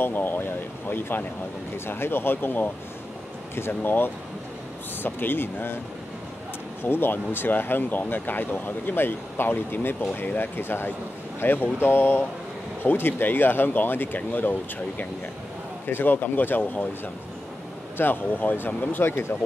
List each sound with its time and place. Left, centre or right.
0.0 s speech: left
6.8 s speech: left
17.9 s speech: left